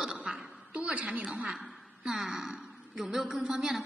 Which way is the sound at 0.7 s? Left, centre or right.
Right.